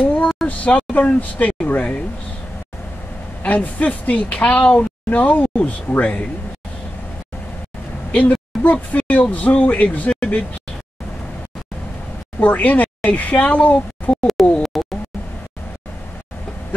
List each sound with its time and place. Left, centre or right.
0.0 s a sound: left
0.5 s speech: left
3.4 s speech: left
8.1 s speech: left
12.4 s speech: left
14.7 s a sound: centre